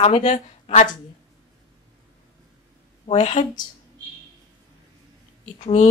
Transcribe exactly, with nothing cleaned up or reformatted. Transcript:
أعمدة عادية. واحد، اتنين.